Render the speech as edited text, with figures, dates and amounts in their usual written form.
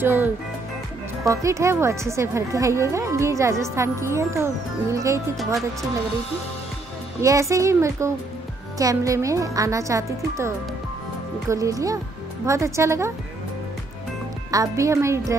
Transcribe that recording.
जो पॉकेट है वो अच्छे से भर के आइएगा। ये राजस्थान की है तो मिल गई थी तो बहुत अच्छी लग रही थी। ये ऐसे ही मेरे को कैमरे में आना चाहती थी तो उनको ले लिया, बहुत अच्छा लगा। आप भी हमारी ड्रेस।